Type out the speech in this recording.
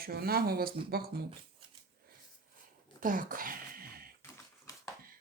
Що наголос Бахмут. Так.